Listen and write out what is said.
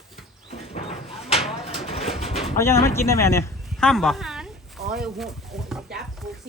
เอายังไงมันกินได้แม่เนี่ยห้ามบ่ อาหาร โอ้ยโหจับ